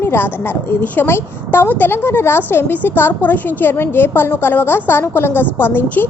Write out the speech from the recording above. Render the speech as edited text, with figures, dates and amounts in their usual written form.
రాదన్నారు. ఈ విషయమై తాము తెలంగాణ రాష్ట్ర MBC corporation chairman Jaipal ను కలవగా సానుకూలంగా స్పందించి.